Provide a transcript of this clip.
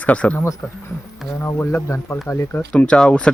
नमस्कार सर. नमस्कार, माझं नाव वल्लभ धनपाल कालेकर. तुमच्या ऊसाच्या.